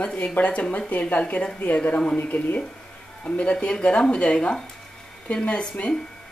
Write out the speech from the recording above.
एक बड़ा चम्मच तेल डाल के रख दिया है गर्म होने के लिए। अब मेरा तेल गर्म हो जाएगा, फिर मैं इसमें।